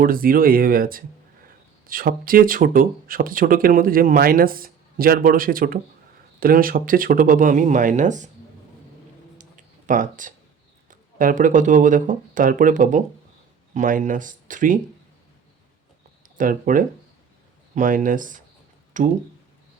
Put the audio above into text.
0 এইভাবে আছে। সবচেয়ে ছোটো কের মধ্যে যে মাইনাস যার বড় সে ছোটো, তাহলে এখানে সবচেয়ে ছোটো পাবো আমি -5। তারপরে কত পাবো দেখো, তারপরে পাবো -3, তারপরে -2।